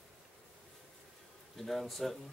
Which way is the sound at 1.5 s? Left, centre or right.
Centre.